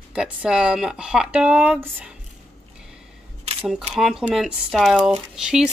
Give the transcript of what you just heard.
Got some hot dogs, some compliment style cheese.